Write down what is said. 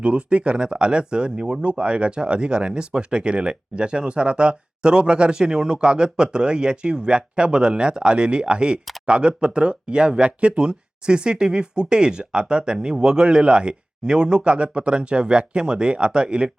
दुरुस्ती करण्यात आल्याचं निवडणूक आयोगाच्या अधिकाऱ्यांनी स्पष्ट केलेलं आहे, ज्याच्यानुसार आता सर्व प्रकारचे निवडणूक कागदपत्र याची व्याख्या बदलण्यात आलेली आहे. कागदपत्र या व्याख्येतून CCTV footage आता त्यांनी वगळलेलं आहे. निवडणूक कागदपत्रांच्या व्याख्येमध्ये आता.